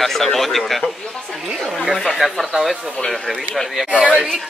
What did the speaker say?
Esa bótica. Que has faltado eso por el revista el día que.